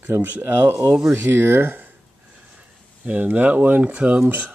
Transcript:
Comes out over here, and that one comes